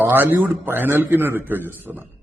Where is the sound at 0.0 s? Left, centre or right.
Right.